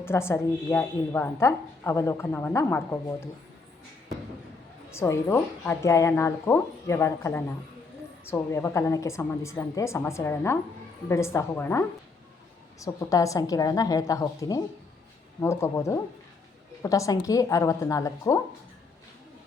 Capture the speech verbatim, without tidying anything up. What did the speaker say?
ಉತ್ತರ ಸರಿ ಇದೆಯಾ ಇಲ್ವಾ ಅಂತ ಅವಲೋಕನವನ್ನು ಮಾಡ್ಕೋಬೋದು. ಸೊ ಇದು ಅಧ್ಯಾಯ ನಾಲ್ಕು, ವ್ಯವಕಲನ. ಸೊ ವ್ಯವಕಲನಕ್ಕೆ ಸಂಬಂಧಿಸಿದಂತೆ ಸಮಸ್ಯೆಗಳನ್ನು ಬಿಡಿಸ್ತಾ ಹೋಗೋಣ. ಸೊ ಪುಟ ಸಂಖ್ಯೆಗಳನ್ನು ಹೇಳ್ತಾ ಹೋಗ್ತೀನಿ, ನೋಡ್ಕೋಬೋದು. ಪುಟ ಸಂಖ್ಯೆ ಅರವತ್ತ್ನಾಲ್ಕು.